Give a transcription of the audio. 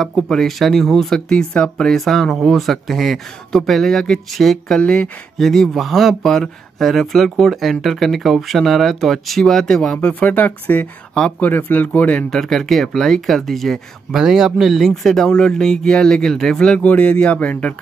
आपको परेशानी हो सकती है, इससे आप परेशान हो सकते हैं। तो पहले जाके चेक कर लें, यदि वहाँ पर referral code enter करने का ऑप्शन आ रहा है तो अच्छी बात है, वहाँ पर फटाक से आपको referral code enter करके अप्लाई कर दीजिए। भले ही आपने लिंक से डाउनलोड नहीं किया, लेकिन रेफरल कोड यदि आप एंटर